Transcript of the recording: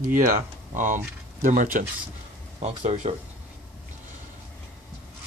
Yeah, they're merchants. Long story short.